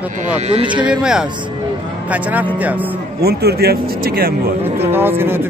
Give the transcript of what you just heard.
Tug'adi. 13 ga bermayapsiz. Qancha narx aytyapsiz? 14 deyapsiz, chicha kam bor. 14 dan ozgina o'tib.